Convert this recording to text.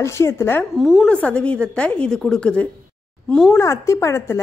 கால்சியத்தில் 3% இது கொடுக்குது. 3 அத்திப்பழத்தில்.